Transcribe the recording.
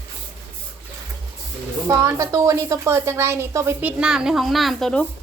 ก่อนประตูนี่ตัวเปิดจังไรนี่ตัวไปปิดน้ำในห้องน้ำตัวดู